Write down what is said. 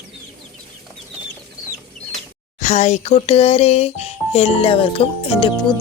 Hi കൂട്ടുകാരെ, എല്ലാവർക്കും എന്റെ.